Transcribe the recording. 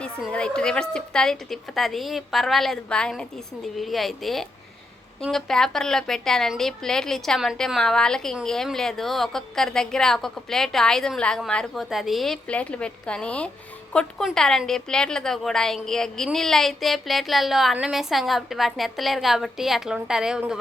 తీసింది కదా, ఇటు రివర్స్ తిప్పుతుంది, ఇటు తిప్పుతుంది, పర్వాలేదు బాగానే తీసింది వీడియో అయితే. ఇంకా పేపర్లో పెట్టానండి. ప్లేట్లు ఇచ్చామంటే మా వాళ్ళకి ఇంకేం లేదు, ఒక్కొక్కరి దగ్గర ఒక్కొక్క ప్లేట్ ఆయుధం లాగా మారిపోతుంది. ప్లేట్లు పెట్టుకొని కొట్టుకుంటారండి ప్లేట్లతో కూడా. ఇంక గిన్నెలు అయితే ప్లేట్లలో అన్నం వేసాం కాబట్టి వాటిని ఎత్తలేరు కాబట్టి అట్లా ఉంటారు. ఇంక.